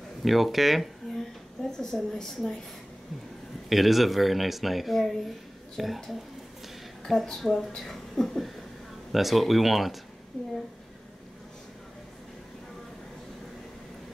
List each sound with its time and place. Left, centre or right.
0.2 s speech: centre
1.1 s a sound: centre
1.7 s a woman's voice: centre
3.6 s speech: centre
7.1 s a woman's voice: centre
10.3 s a woman's voice: centre